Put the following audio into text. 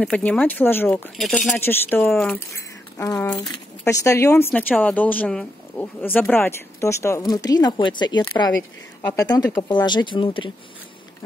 Поднимать флажок. Это значит, что почтальон сначала должен забрать то, что внутри находится, и отправить, а потом только положить внутрь.